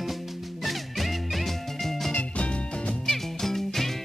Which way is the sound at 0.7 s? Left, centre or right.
Centre.